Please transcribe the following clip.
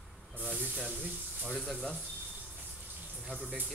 Ravi salary. What is the gross? We have to take.